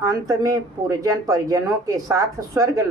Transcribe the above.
अंत में पुरजन परिजनों के साथ स्वर्ग।